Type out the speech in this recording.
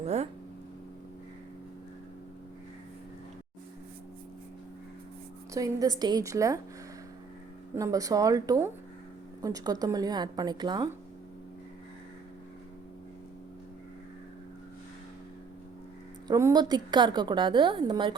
So இந்த ஸ்டேஜில் நம்ம சால்ட்டும் கொஞ்சம் கொத்தமல்லியும் ஆட் பண்ணிக்கலாம். ரொம்ப திக்காக இருக்கக்கூடாது, இந்த மாதிரி.